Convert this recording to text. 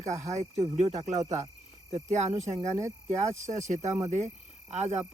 का हा एक जो व्हिडिओ टाकला होता, तर त्या अनुषंगाने त्याच शेतामध्ये आज.